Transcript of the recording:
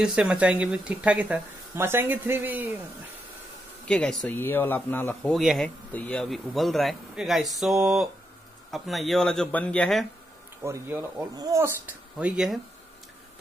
से मचाएंगे भी ठीक ठाक ही था, मचाएंगे 3 भी। ओके गाइस, सो ये वाला अपना वाला हो गया है, तो ये अभी उबल रहा है। ओके गाइस, सो अपना ये वाला जो बन गया है और ये वाला ऑलमोस्ट हो ही गया है।